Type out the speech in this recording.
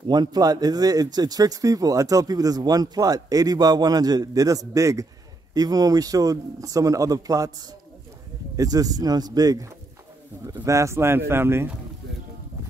One plot, it tricks people. I tell people there's one plot, 80 by 100. They're just big. Even when we showed some of the other plots, it's just, you know, it's big. Vast land, family.